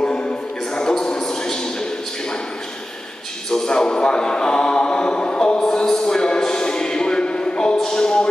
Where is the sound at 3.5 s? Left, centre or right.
Centre.